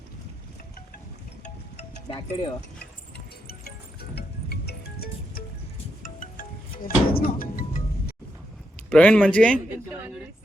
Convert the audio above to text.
Back side. Praveen మంచిగా.